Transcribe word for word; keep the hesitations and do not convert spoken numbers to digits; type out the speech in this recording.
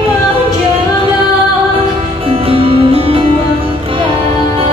Menjaga.